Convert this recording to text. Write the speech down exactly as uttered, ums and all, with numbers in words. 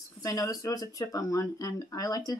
'Cause I noticed there was a chip on one, and I like to